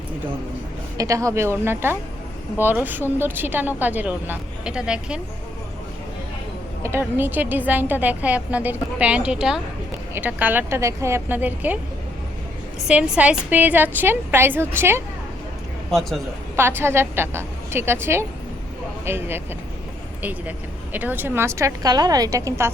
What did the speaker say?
এটা হবে ওড়নাটা। এটা হবে ওড়নাটা, বড় সুন্দর ছিটানো কাজের ওড়না। এটা দেখেন, এটার নিচের ডিজাইনটা দেখায় আপনাদের। প্যান্ট এটা, এটা কালারটা দেখায় আপনাদেরকে। সেম সাইজ পেয়ে যাচ্ছেন। প্রাইস হচ্ছে 5000। 5000 টাকা, ঠিক আছে। এই যে দেখেন, এই যে দেখেন, এটা হচ্ছে মাস্টার্ড কালার, আর এটা কিন্তু।